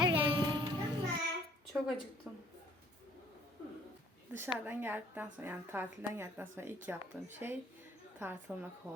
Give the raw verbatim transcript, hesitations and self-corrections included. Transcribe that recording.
Çok acıktım. Dışarıdan geldikten sonra, yani tatilden geldikten sonra ilk yaptığım şey tartılmak oldu.